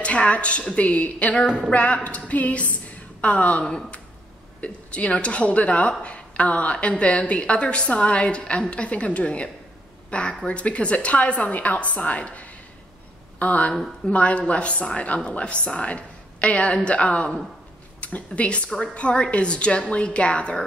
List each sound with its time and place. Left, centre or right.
0.0 s a woman's voice: left